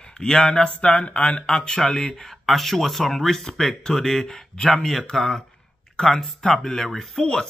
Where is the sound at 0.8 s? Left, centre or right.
Left.